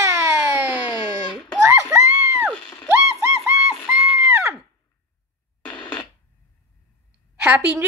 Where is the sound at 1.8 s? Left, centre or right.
Right.